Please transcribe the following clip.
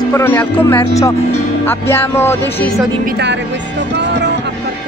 Sprone al commercio abbiamo deciso di invitare questo coro a